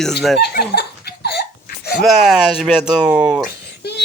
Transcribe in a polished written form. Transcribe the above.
Weź mnie tu.